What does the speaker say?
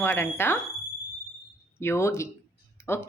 వాడంట యోగి.